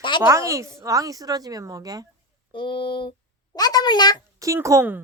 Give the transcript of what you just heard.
왕이 쓰러지면 뭐게? 나도 몰라. 킹콩.